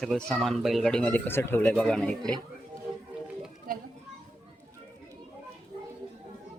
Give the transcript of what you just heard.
सगळं सामान बैलगाडीमध्ये कसं ठेवलंय बघा ना इकडे.